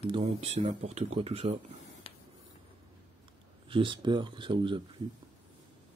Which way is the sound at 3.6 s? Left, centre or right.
Centre.